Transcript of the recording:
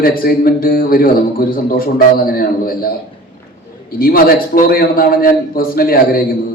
Excitement വരുമോ, നമുക്കൊരു സന്തോഷം ഉണ്ടാകുന്ന അങ്ങനെയാണല്ലോ. ഇനിയും അത് എക്സ്പ്ലോർ ചെയ്യണമെന്നാണ് ഞാൻ പേഴ്സണലി ആഗ്രഹിക്കുന്നത്.